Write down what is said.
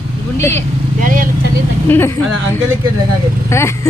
ಗುಂಡಿ ಅಂಕಲ್ ಕೇಳಿದ್ರೆ ಹೆಂಗಾಗೈತಿ?